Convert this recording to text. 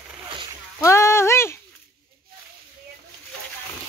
เออเฮ้ย